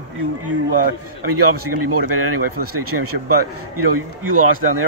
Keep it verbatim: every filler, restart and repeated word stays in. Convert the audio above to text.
You, you, uh, I mean, you're obviously gonna be motivated anyway for the state championship, but you know, you, you lost down there.